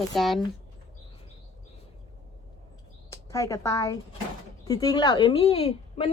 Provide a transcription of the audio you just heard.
การ ไข่กระต่าย ที่จริงแล้วเอมี่มัน